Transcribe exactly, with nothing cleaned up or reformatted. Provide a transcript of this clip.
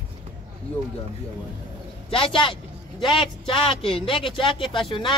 Hiyo hujaambia watu. Chacha jet chake, ndege chake personal.